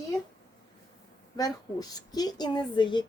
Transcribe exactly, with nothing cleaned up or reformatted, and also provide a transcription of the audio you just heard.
Верхушки і низи.